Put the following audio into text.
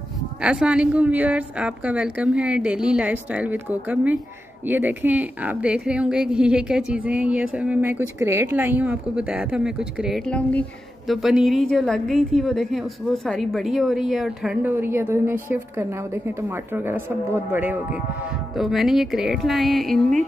अस्सलाम वालेकुम व्यूअर्स, आपका welcome है daily lifestyle with Kokab में। ये देखें, आप देख रहे होंगे कि ये क्या चीज़ें हैं। ये असल में मैं कुछ क्रेट लाई हूँ, आपको बताया था मैं कुछ क्रेट लाऊंगी। तो पनीरी जो लग गई थी वो देखें, उस वो सारी बड़ी हो रही है और ठंड हो रही है तो इन्हें शिफ्ट करना है। वो देखें टमाटर वगैरह सब बहुत बड़े हो गए। तो मैंने ये क्रेट लाए हैं, इनमें।